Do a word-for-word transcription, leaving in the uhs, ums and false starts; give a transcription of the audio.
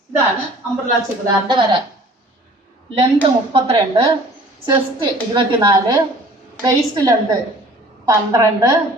ഇതാണ് അംബ്രല ചുരിദാറിന്റെ വര. ലെന്ത് മുപ്പത്തിരണ്ട്, ചെസ്റ്റ് ഇരുപത്തിനാല്, വേസ്റ്റ് ലെന്ത് പന്ത്രണ്ട്.